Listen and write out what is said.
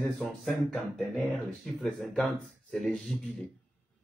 Son cinquantenaire, le chiffre 50, c'est le jubilé.